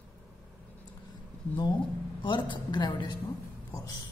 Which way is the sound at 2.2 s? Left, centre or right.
Left.